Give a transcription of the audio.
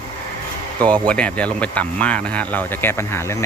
ตัวหัวแหนบจะลงไปต่ำมากนะฮะเราจะแก้ปัญหาเรื่อง